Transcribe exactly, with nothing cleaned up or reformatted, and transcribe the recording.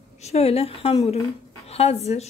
Şöyle hamurum hazır.